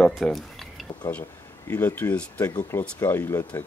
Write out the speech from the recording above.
Ten pokażę, ile tu jest tego klocka, a ile tego.